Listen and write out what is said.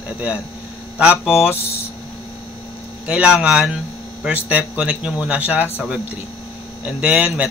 Ito yan. Tapos, kailangan, first step, connect nyo muna siya sa Web3. And then,